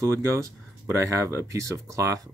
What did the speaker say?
Fluid goes, but I have a piece of cloth.